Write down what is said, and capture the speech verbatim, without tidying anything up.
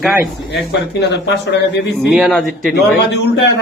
Guys. একবারে তিন হাজার পাঁচশো টাকা দিয়ে দিচ্ছি। মিয়া নাজির টেডি ভাই। নর্মাদি উল্টা।